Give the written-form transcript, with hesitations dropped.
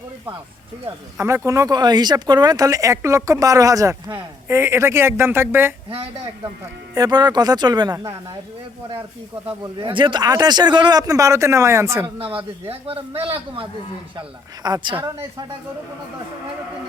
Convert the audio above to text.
5, ঠিক আছে। আমরা কোনো হিসাব করবো না, তাহলে 1,12,000। হ্যাঁ। এটা কি একদম থাকবে? হ্যাঁ, এটা একদম থাকবে। এরপর আর কথা চলবে না। না না, এরপরে আর কি কথা বলবে? যেহেতু 28-এর গরু আপনি 12-তে নামাই আনছেন। নামা দিছি, একবারে মেলা কমা দিছি ইনশাল্লাহ। আচ্ছা। কারণ এই 6টা গরু কোনো দর্শক ভাই যদি